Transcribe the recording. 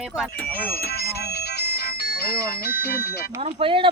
మనం పోయేటప్పుడు.